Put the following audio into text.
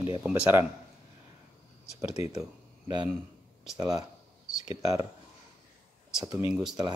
Dia pembesaran seperti itu. Dan setelah sekitar 1 minggu setelah.